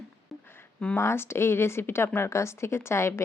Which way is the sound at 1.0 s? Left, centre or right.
Left.